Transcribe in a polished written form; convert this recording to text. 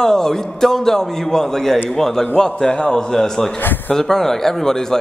You don't tell me he won. Like, yeah, he won. Like, what the hell is this? Like, because apparently, like, everybody's like.